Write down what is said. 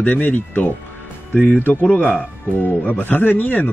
デメリットというところが、こう、やっぱさすがに2年の